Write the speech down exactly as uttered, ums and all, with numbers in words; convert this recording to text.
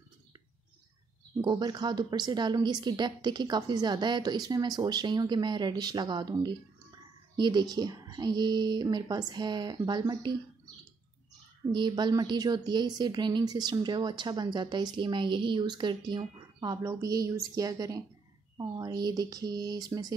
गोबर खाद ऊपर से डालूँगी। इसकी डेप्थ देखिए काफ़ी ज़्यादा है, तो इसमें मैं सोच रही हूँ कि मैं रेडिश लगा दूँगी। ये देखिए, ये मेरे पास है बाल मट्टी। ये बाल मट्टी जो होती है इससे ड्रेनिंग सिस्टम जो है वो अच्छा बन जाता है, इसलिए मैं यही यूज़ करती हूँ। आप लोग भी ये यूज़ किया करें। और ये देखिए इसमें से।